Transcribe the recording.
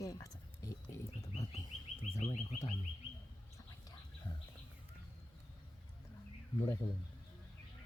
আচ্ছা, এই কথা বাদ দে, তোর জামাইটা কথা আমি। হ্যাঁ, মোড়া কেমন?